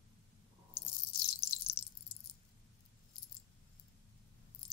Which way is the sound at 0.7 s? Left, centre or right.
Left.